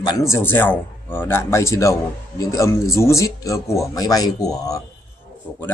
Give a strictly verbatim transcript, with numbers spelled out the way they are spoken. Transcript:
Bắn rèo rèo, đạn bay trên đầu, những cái âm rú rít của máy bay của của, của.